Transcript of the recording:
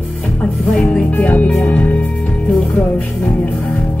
От войны и огня ты укроешь меня.